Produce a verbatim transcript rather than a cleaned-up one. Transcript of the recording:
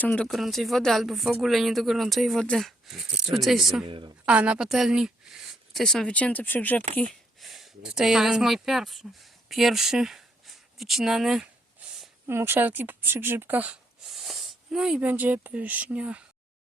Są do gorącej wody albo w ogóle nie do gorącej wody. Tutaj są. A, na patelni. Tutaj są wycięte przegrzebki. Tutaj jeden To jest mój pierwszy. Pierwszy wycinany. Muszelki po przegrzybkach. No i będzie pysznia.